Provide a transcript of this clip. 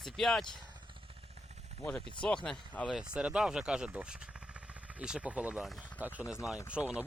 25, може, підсохне, але середа вже каже дощ. І ще похолодання. Так що не знаємо, що воно.